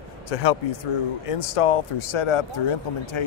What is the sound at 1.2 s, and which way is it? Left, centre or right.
Speech, left.